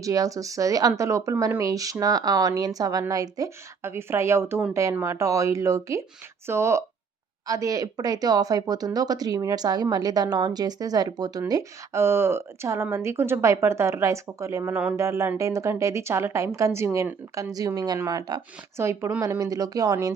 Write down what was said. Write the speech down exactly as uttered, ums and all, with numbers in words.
చేయాల్సి వస్తుంది. అంత లోపల మనం వేసిన ఆ ఆనియన్స్ అవన్నీ అయితే అవి ఫ్రై అవుతూ ఉంటాయి అన్నమాట ఆయిల్లోకి. సో అది ఎప్పుడైతే ఆఫ్ అయిపోతుందో ఒక త్రీ మినిట్స్ ఆగి మళ్ళీ దాన్ని ఆన్ చేస్తే సరిపోతుంది. చాలామంది కొంచెం భయపడతారు రైస్ కుక్కర్లో ఏమైనా వండాలంటే, ఎందుకంటే ఇది చాలా time consuming consuming అనమాట. సో ఇప్పుడు మనం ఇందులోకి ఆనియన్స్.